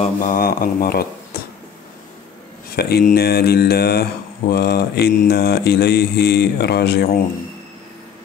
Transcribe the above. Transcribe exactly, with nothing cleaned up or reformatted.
مع المرض، فإنا لله وإنا إليه راجعون.